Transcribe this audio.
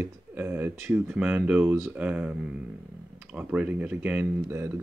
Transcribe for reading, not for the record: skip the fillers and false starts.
Two commandos operating it again. The